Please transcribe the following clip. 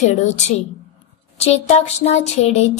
છેડો છે. ચેતાક્ષના છેડે.